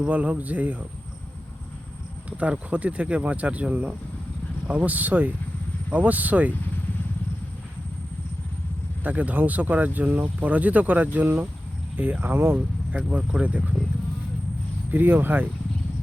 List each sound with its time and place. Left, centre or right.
0.0 s speech: centre
2.4 s speech: centre
9.0 s speech: right
12.5 s speech: centre
14.8 s speech: right